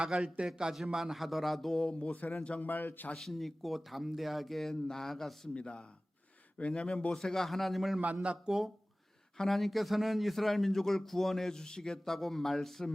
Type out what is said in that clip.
나갈 때까지만 하더라도 모세는 정말 자신 있고 담대하게 나아갔습니다. 왜냐하면 모세가 하나님을 만났고 하나님께서는 이스라엘 민족을 구원해 주시겠다고 말씀.